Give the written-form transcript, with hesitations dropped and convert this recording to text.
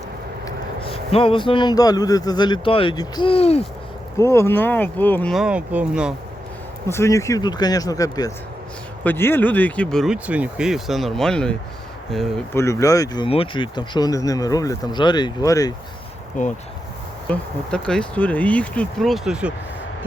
Ну, а в основному, да, люди це залітають і фу, погнав, погнав, погнав. Ну, свинюхів тут, звісно, капець. Хоч є люди, які беруть свинюхи, і все нормально, і полюбляють, вимочують, там, що вони з ними роблять, там жарять, варять. От. От така історія. І їх тут просто все.